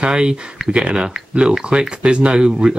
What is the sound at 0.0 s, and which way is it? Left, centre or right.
Speech, centre.